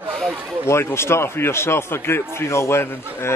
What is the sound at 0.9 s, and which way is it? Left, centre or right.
A man's voice, left.